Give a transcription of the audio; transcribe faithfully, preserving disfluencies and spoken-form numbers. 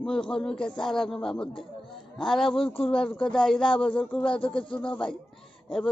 Mui khonu ke সারানো মধ্যে আর আবার কুরবান কথা এরা বছর কুরবান তো কিছু না পাই।